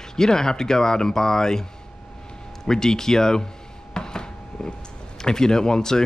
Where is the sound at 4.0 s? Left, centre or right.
Left.